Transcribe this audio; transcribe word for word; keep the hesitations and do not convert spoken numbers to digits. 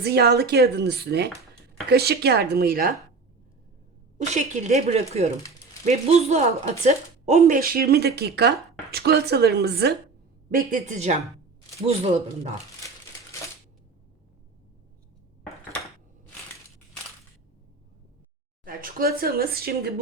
Yağlı kağıdın üstüne kaşık yardımıyla bu şekilde bırakıyorum. Ve buzluğa atıp on beş yirmi dakika çikolatalarımızı bekleteceğim buzdolabında. Çikolatamız şimdi